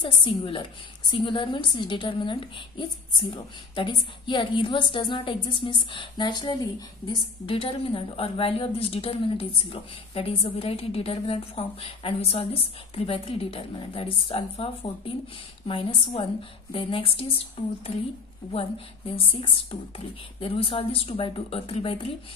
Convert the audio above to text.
A singular. Singular means this determinant is 0. That is, here inverse does not exist means naturally this determinant or value of this determinant is 0. That is, we write it determinant form and we solve this 3 by 3 determinant. That is alpha 14 minus 1, then next is 2 3 1, then 6 2 3. Then we solve this 2 by 2, 3 by 3.